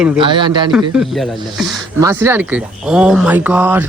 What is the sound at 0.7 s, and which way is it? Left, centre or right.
Speech, centre.